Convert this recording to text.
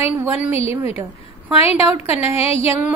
1 millimetre. Find out करना है young.